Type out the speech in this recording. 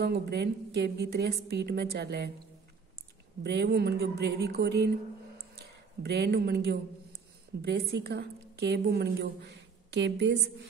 Brain cab की तरह speed में चले है। ब्रेव बन गयो ब्रेविकोरिन, ब्रेन बन गयो ब्रेसिका, कैब बन गयो कैबेज।